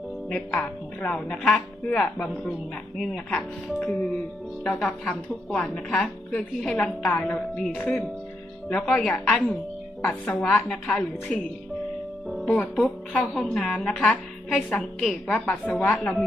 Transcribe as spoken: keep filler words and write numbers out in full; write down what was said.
ในปากของเรานะคะ เพื่อบำรุงนะนี่เนี่ยค่ะ คือเราต้องทำทุกวันนะคะ เพื่อที่ให้ร่างกายเราดีขึ้น แล้วก็อย่าอั้นปัสสาวะนะคะ หรือฉี่ ปวดปุ๊บเข้าห้องน้ำนะคะ ให้สังเกตว่าปัสสาวะเรามี